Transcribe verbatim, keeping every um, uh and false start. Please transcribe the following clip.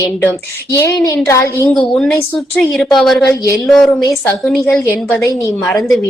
வேண்டும். ஏனென்றால் இங்கு உன்னை சுற்றி இருப்பவர்கள் எல்லோருமே சகுனிகள் என்பதை நீ மறந்து.